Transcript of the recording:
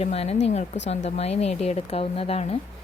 വരുമാനം നിങ്ങൾക്ക് സ്വന്തമായി നേടിയെടുക്കാവുന്നതാണ്.